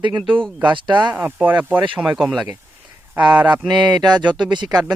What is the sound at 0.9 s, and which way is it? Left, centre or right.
Speech, right.